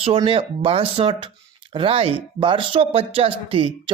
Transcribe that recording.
162, રાઈ 1250થી.